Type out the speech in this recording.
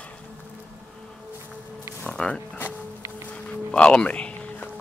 All right, follow me.